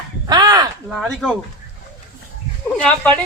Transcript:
હા. લારી કહું. ના પડી.